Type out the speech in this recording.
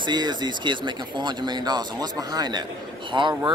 See is these kids making $400 million, and what's behind that? Hard work.